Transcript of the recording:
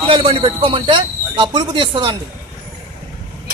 బండి పెట్టుకోమంటే ఆ పులుపు తీస్తుందండి.